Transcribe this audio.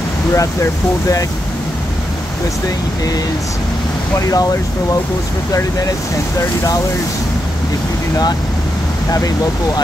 We're at their pool deck. This thing is $20 for locals for 30 minutes and $30 if you do not have a local.